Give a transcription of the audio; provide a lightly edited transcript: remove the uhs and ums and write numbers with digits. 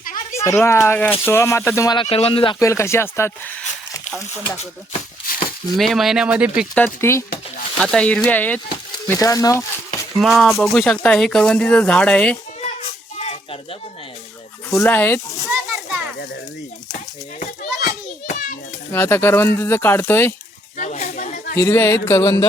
सर्व सोहम आता तुम्हाला करवंद दाखवेल कशी असतात. खाऊन पण दाखवतो. मे महिन्यामध्ये पिकतात ती, आता हिरवी आहेत. मित्रांनो, तुम्हाला बघू शकता, हे करवंदीचं झाड आहे, फुलं आहेत. आता करवंदीचं काढतोय, हिरवे आहेत करवंद.